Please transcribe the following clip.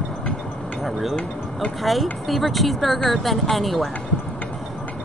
Not really. Okay. Favorite cheeseburger then anywhere?